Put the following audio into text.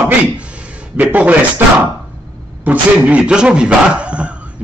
Vie. Mais pour l'instant, Poutine, lui, est toujours vivant.